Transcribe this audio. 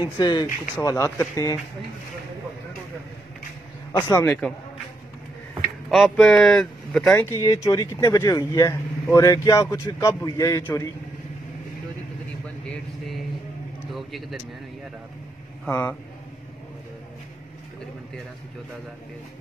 इनसे कुछ सवालात करते हैं। अस्सलाम वालेकुम। आप बताएं कि ये चोरी कितने बजे हुई है और क्या कुछ कब हुई है ये चोरी? चोरी तकरीबन 1:30 से 2 बजे के दरमियान हुई है रात को। हाँ। और तकरीबन 13 से 14 हज़ार रुपये।